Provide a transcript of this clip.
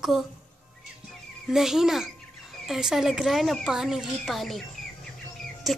को नहीं ना, ऐसा लग रहा है ना पानी ही पानी।